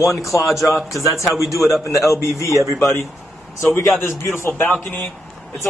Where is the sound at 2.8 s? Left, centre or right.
Left.